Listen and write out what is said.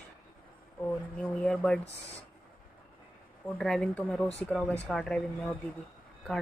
और new earbuds. और driving तो मैं रोज़ सीख रहा हूँ guys, car driving में और दीदी कार।